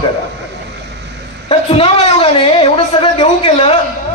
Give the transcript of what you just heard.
करा. त्या चुनाव आयोगाने एवढं सगळं देऊ केलं.